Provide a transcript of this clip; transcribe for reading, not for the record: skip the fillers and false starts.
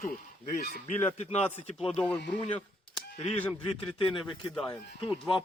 Тут, дивіться, біля 15 плодових бруньок ріжемо, дві третини викидаємо. Тут два.